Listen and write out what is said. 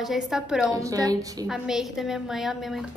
Já está pronta. Gente. A make da minha mãe, a minha mãe.